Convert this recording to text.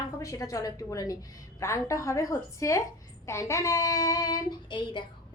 হবে সেটা চলো একটু বলে নিই। প্রাঙ্কটা হবে হচ্ছে ট্যান ট্যান, এই দেখো।